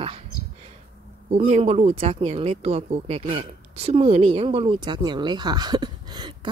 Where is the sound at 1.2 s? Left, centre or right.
Right.